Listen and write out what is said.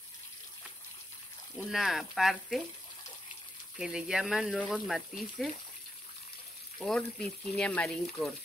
Una parte que le llaman Nuevos Matices por Virginia Marín Corzo.